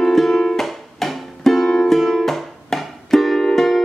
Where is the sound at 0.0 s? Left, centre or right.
Centre.